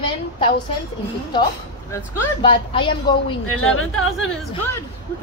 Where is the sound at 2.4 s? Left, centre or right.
Centre.